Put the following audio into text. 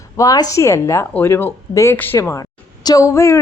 വാശിയല്ല, ഒരു ദേഷ്യമാണ്. ചൊവ്വയുടെ.